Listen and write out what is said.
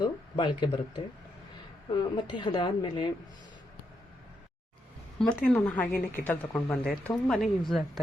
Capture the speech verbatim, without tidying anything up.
ಬಾಳಿಕೆ ಬರುತ್ತೆ. ಮತ್ತು ಅದಾದಮೇಲೆ ಮತ್ತು ನಾನು ಹಾಗೇನೆ ಕಿಟಲ್ ತೊಗೊಂಡು ಬಂದೆ. ತುಂಬಾ ಯೂಸ್ ಆಗ್ತಾ.